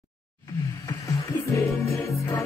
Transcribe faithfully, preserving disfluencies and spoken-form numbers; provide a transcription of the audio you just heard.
His name is.